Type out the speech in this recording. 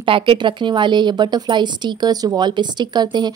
Packet रखने वाले, ये बटरफ्लाई स्टिकर्स जो वॉल पे स्टिक करते हैं।